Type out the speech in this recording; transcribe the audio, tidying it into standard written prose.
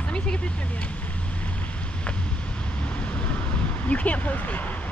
Let me take a picture of you. You can't post it.